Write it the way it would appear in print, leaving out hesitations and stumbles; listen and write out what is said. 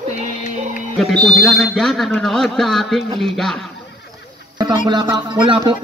Gabi po sila nandyan, nanonood sa ating liga. Mula po.